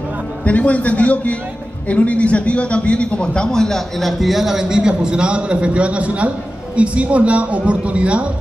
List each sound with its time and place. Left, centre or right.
0.4 s a man's voice: left; by 8.3 s right